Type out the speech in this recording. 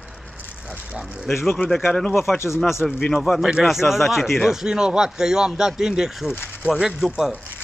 Asta am Deci lucru de care nu vă faceți dumneavoastră vinovat, nu Păi dumneavoastră ați dat citirea. Nu sunt vinovat, că eu am dat indexul corect după.